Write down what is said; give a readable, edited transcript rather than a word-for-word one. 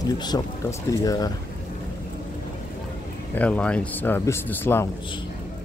Gift shop, that's the airline's business lounge.